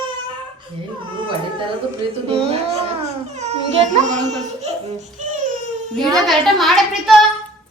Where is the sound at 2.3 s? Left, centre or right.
Right.